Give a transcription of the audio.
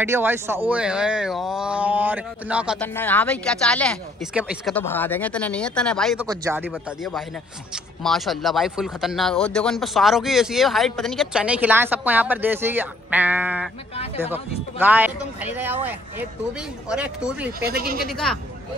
भाई ओए यार इतना खतरनाक। हाँ भाई क्या चाल है इसके, इसके तो भगा देंगे, इतने नहीं है इतने भाई, तो कुछ ज्यादा ही बता दिया भाई ने। माशाल्लाह भाई फुल खतरनाक। और देखो इन पर सारों की ऐसी है हाइट, पता नहीं क्या चने खिलाए सबको यहाँ पर देसी। देखो गाय तुम खरीदे आओ है, एक तू भी और एक तू भी, पैसे गिन के दिखा।